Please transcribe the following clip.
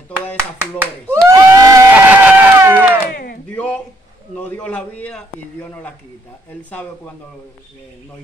Todas esas flores. Dios nos dio la vida y Dios nos la quita. Él sabe cuando nos